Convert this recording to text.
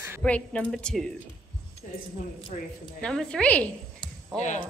Break number 2. This is number 3 for me. Number 3. Oh. Yeah.